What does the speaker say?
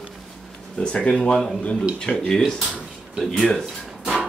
The second one I'm going to check is the ears.